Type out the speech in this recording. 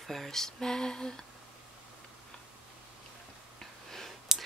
First met.